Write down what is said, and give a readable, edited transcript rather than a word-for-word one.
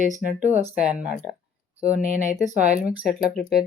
చేసినట్టు వస్తాయన్నమాట. సో నేనైతే సాయిల్ మిక్స్ ఎట్లా ప్రిపేర్